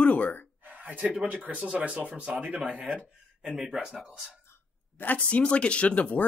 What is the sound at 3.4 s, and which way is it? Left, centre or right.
Speech, centre.